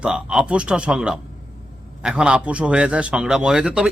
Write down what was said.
আপোষটা সংগ্রাম, এখন আপোষও হয়ে যায়, সংগ্রাম হয়ে যায়। তবে।